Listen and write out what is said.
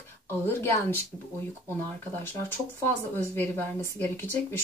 Ağır gelmiş gibi o yük ona arkadaşlar. Çok fazla özveri vermesi gerekecek ve